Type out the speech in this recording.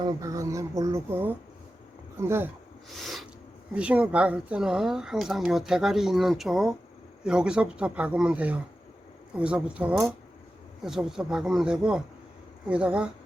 박았네, 모르고. 근데 미싱을 박을 때는 항상 요 대가리 있는 쪽 여기서부터 박으면 돼요. 여기서부터 박으면 되고, 여기다가.